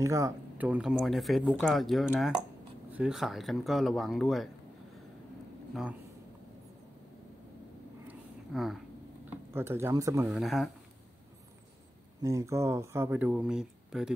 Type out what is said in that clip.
นี่ก็โจรขโมยใน Facebook ก็เยอะนะ ซื้อขายกันก็ระวังด้วย เนาะ ก็จะย้ำเสมอนะฮะ นี่ก็เข้าไปดูมีเบอร์ติด